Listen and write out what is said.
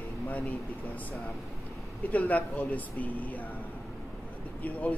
Money because it will not always be, you always.